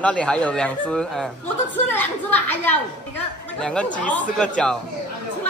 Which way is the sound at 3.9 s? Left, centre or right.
Left.